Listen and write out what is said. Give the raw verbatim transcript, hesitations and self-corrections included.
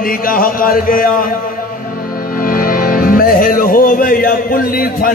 निगाह कर गया, महल होवे या कुल्ली।